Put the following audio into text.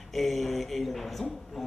Et il avait raison.